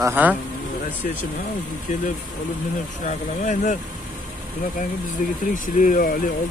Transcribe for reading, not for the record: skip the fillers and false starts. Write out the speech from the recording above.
Rossiyachiman, o'zim kelib, olib minib shunaqa qilaman. Endi bunaqangi bizdagi tirikchilik yo haligi.